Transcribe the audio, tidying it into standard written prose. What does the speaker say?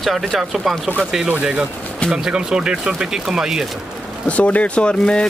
450-500 का सेल हो जाएगा, कम से कम 100-150 रुपये की कमाई है सर। 100-150 और में।